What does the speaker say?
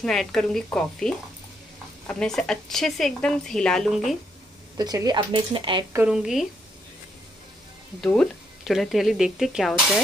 मैं ऐड करूँगी कॉफ़ी। अब मैं इसे अच्छे से एकदम हिला लूँगी। तो चलिए अब मैं इसमें ऐड करूँगी दूध। चलो चलिए देखते क्या होता है।